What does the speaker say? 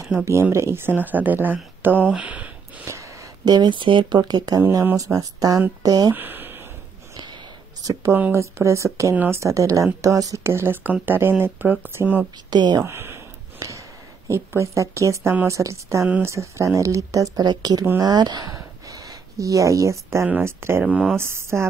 Noviembre y se nos adelantó. Debe ser porque caminamos bastante. Supongo es por eso que nos adelantó, así que les contaré en el próximo video. Y pues aquí estamos solicitando nuestras franelitas para Quirunar. Y ahí está nuestra hermosa.